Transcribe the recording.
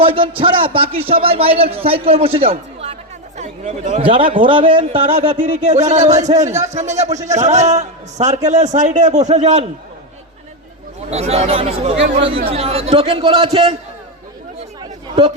কয়জন ছাড়া বাকি সবাই বাইরে সাইড করে বসে যাও। যারা ঘোরাবেন তারা ব্যতিরিকে যারা বসে যা ভাই, রয়েছেন বসে যা, সামনে যা, বসে যা তারা সবাই। সার্কেলের সাইডে বসে যান। টোকেন করা আছে। টোকেন।